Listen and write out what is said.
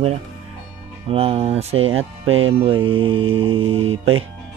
Là CSP10P.